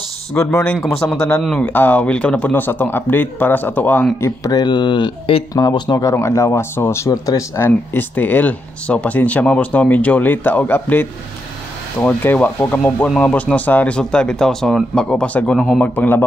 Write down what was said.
Good morning, kumusta mo tanan? Welcome na po no sa atong update para sa ato ang April 8 mga boss no karong adlaw. So Swertres and STL. So pasensya mga boss no, medyo late ta og update tungod kay wa ko ka move on mga boss no sa resulta bitaw. So mag-upa sa gunong humag panglaba.